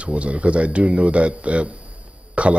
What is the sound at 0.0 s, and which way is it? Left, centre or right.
A woman's voice, right.